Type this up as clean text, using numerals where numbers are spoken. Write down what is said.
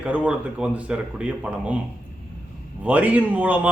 கருவூலத்துக்கு வந்து சேரக்கூடிய பணமும் வரியின் மூலமாக.